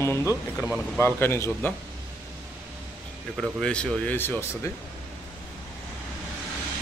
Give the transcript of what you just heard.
ముందు ఇక్కడ మనకు బాల్కనీ చూద్దాం. ఇక్కడ ఒక ఏసీ వస్తుంది.